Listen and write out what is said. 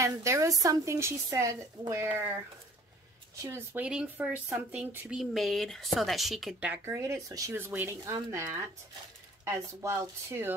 And there was something she said where she was waiting for something to be made so that she could decorate it. So she was waiting on that as well too.